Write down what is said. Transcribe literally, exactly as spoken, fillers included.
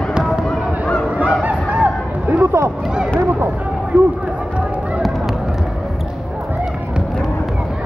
Dej mu to, dej mu to.